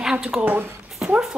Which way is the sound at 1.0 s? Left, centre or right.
Centre.